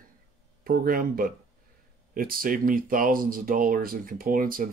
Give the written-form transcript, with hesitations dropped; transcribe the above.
program, but it saved me thousands of dollars in components and